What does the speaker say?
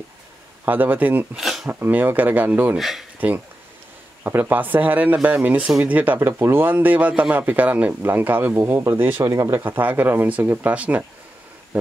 හදවතින් මේව කරගන්න ඕනේ. ඉතින් අපිට පස්සේ හැරෙන්න බෑ. මිනිස්සු විදිහට අපිට පුළුවන් දේවල් තමයි අපි කරන්නේ. ලංකාවේ බොහෝ ප්‍රදේශ වලින් අපිට කතා කරනවා මිනිස්සුන්ගේ ප්‍රශ්න.